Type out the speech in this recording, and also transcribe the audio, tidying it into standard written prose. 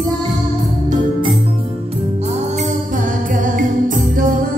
Apa.